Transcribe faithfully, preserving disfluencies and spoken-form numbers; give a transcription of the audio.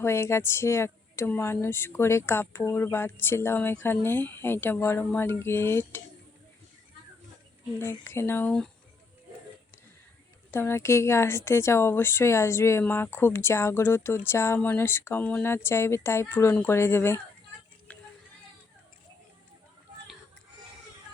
হয়ে গেছে, একটু মানুষ করে কাপড় বাঁধছিলাম এখানে। এটা বড় মার গেট, দেখে নাও। তোমরা কে কে আসতে চাও অবশ্যই আসবে। মা খুব জাগ্রত, যা মনস্কামনা চাইবে তাই পূরণ করে দেবে।